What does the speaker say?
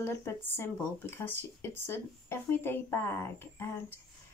A little bit simple because it's an everyday bag and.